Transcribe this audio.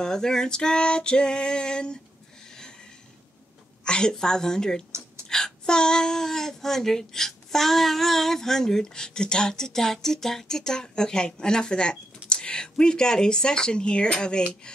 Southern Scratchin'. I hit 500. 500. 500. Da da da da da da da. Okay, enough of that. We've got a session here of a